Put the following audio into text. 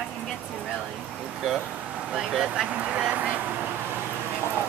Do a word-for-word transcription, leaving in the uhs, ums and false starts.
I can get to, really. Okay. okay. Like this, I can do this.